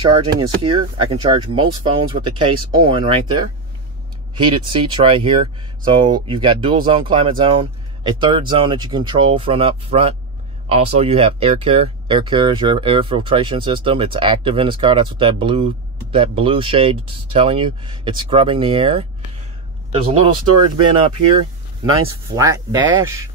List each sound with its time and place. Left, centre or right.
0.0 s speech: centre
21.4 s speech: centre